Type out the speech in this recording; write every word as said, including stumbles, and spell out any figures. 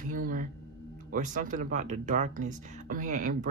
Humor or something about the darkness. I'm hearing embrace.